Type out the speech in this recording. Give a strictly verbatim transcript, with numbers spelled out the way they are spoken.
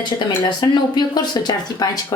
જો તમે લસણનો ઉપયોગ કરશો ચારથી પાંચ.